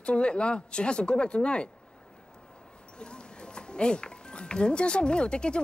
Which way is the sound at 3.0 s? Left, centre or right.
Left.